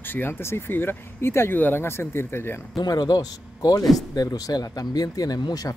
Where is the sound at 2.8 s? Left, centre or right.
Left.